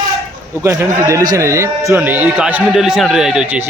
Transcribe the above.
Okay friends, deletion ఇది చూడండి, ఈ కాశ్మీర్ డెలిషన్ అంటారు అయితే వచ్చేసి.